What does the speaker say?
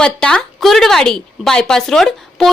पत्ता Kurduwadi bypass road.